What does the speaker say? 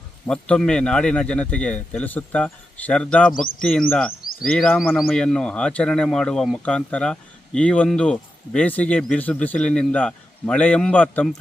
ಮತ್ತೊಮ್ಮೆ ನಾಡಿನ ಜನತೆಗೆ ತಿಳಿಸುತ್ತಾ, ಶ್ರದ್ಧಾ ಭಕ್ತಿಯಿಂದ ಶ್ರೀರಾಮನವಮಿಯನ್ನು ಆಚರಣೆ ಮಾಡುವ ಮುಖಾಂತರ ಈ ಒಂದು ಬೇಸಿಗೆ ಬಿಸಿಲಿನಿಂದ ಮಳೆಯೆಂಬ ತಂಪು.